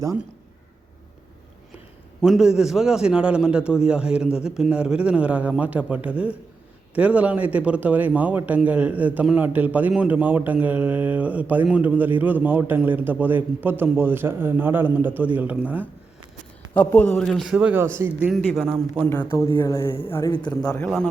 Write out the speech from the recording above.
தான். முன்பு இது சிவகாசி நாடாளுமன்ற தொகுதியாக இருந்தது. பின்னர் விருதுநகராக மாற்றப்பட்டது. தேர்தல் ஆணையத்தை பொறுத்தவரை மாவட்டங்கள் தமிழ்நாட்டில் 13 மாவட்டங்கள், 13 முதல் 20 மாவட்டங்கள் இருந்தபோதே 39 நாடாளுமன்ற தொகுதிகள் இருந்தன. அப்போது அவர்கள் சிவகாசி, திண்டிவனம் போன்ற தொகுதிகளை அறிவித்திருந்தார்கள். ஆனால்